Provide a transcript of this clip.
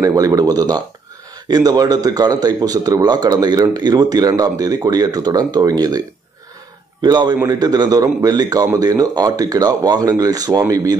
வழிபடுவதுதான். இந்த வருடத்துக்கான தைப்பூச திருவிழா கடந்த 22ஆம் தேதி கொடியேற்றத்துடன் துவங்கியது. விழாவை முன்னிட்டு தினந்தோறும் வெள்ளி காமதேனு, ஆட்டுக்கிடா வாகனங்களில் சுவாமி வீதி.